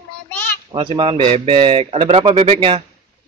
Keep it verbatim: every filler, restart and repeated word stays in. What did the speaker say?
Bebek. Masih makan bebek. Ada berapa bebeknya?